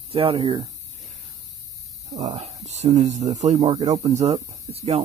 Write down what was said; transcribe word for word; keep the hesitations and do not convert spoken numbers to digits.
It's out of here. Uh, as soon as the flea market opens up, it's gone.